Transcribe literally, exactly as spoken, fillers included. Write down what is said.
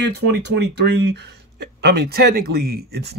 In twenty twenty-three, I mean, technically, it's